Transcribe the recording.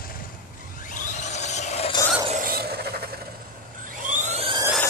(no speech)